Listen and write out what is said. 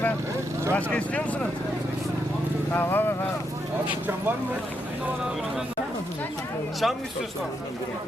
Başka istiyor musunuz? Tamam efendim. Abi çam var mı? Çam mı istiyorsun?